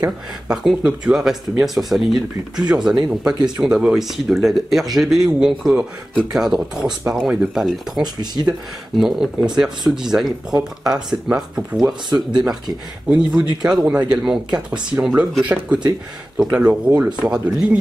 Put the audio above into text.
Par contre, Noctua reste bien sur sa lignée depuis plusieurs années, donc pas question d'avoir ici de LED RGB ou encore de cadre transparent et de pales translucides. Non, on conserve ce design propre à cette marque pour pouvoir se démarquer. Au niveau du cadre, on a également 4 silents blocs de chaque côté. Donc là, leur rôle sera de limiter